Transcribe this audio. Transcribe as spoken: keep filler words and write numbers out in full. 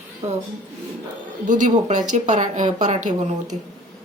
दुधी भोपळ्याचे परा पराठे बनवते.